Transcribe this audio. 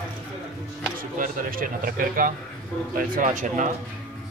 Super, tady ještě jedna trackerka, ta je celá černá.